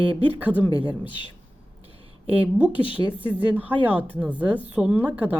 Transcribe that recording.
Bir kadın belirmiş. Bu kişi sizin hayatınızı sonuna kadar